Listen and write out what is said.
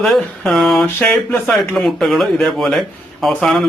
അത് ഷേപ്പ്ലെസ് ആയിട്ടുള്ള മുട്ടകൾ ഇതേപോലെ അവസാന